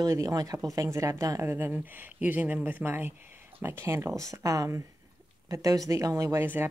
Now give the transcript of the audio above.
Really the only couple of things that I've done other than using them with my candles. But those are the only ways that I've